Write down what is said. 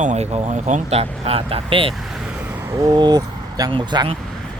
หอยเขาหอยของตากผ้าตากแพร่ โอ้จังหมกสัง